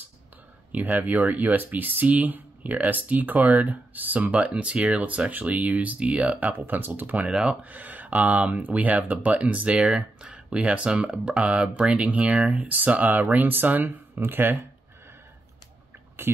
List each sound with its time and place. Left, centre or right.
0.7 s speech: right